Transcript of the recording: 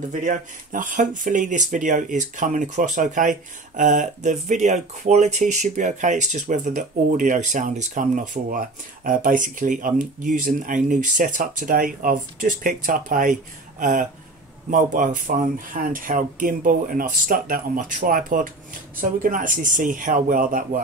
The video. Now hopefully this video is coming across okay. The video quality should be okay, it's just whether the audio sound is coming off all right. Basically I'm using a new setup today. I've just picked up a mobile phone handheld gimbal and I've stuck that on my tripod, so we're going to actually see how well that works.